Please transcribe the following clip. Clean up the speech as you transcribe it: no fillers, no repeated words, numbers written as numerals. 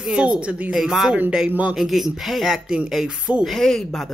Fool to these modern day monkeys and getting paid, acting a fool, paid by the